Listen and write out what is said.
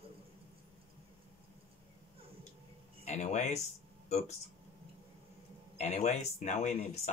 Anyways, oops. Anyways, now we need